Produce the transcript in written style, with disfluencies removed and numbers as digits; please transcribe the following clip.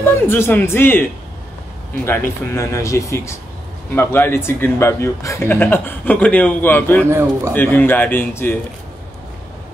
Ban m di w sa m di. M gade fanm nan nan je fiks. M ap rale ti grenn bab yo. Ou konnen yo poko anpil. Epi m gade m di.